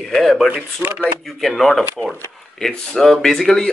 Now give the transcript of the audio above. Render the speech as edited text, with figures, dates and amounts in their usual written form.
Hai, but it's not like you can not afford. It's basically.